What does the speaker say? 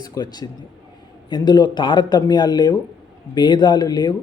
తీసుకొచ్చింది. ఇందులో తారతమ్యాలు లేవు, భేదాలు లేవు.